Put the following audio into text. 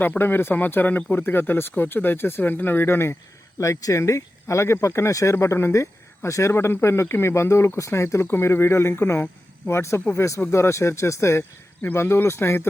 అప్పుడే మీరు సమాచారాన్ని పూర్తిగా తెలుసుకోవచ్చు. దయచేసి వెంటనే వీడియోని లైక్ చేయండి. అలాగే పక్కనే షేర్ బటన్ ఉంది. ఆ షేర్ బటన్ పై నొక్కి మీ బంధువులకు, స్నేహితులకు మీరు వీడియో లింకును వాట్సాప్, ఫేస్బుక్ ద్వారా షేర్ చేస్తే మీ బంధువులు, స్నేహితులు.